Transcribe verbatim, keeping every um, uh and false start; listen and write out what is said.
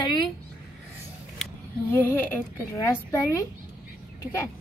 ये है एक रास्पबेरी, ठीक है।